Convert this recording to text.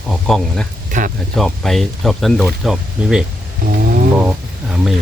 ออกกล้องนะ ครับ ชอบไปชอบสันโดษชอบวิเวก อ๋อ บ่ไม่